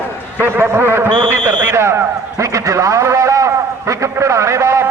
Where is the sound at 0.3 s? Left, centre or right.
Right.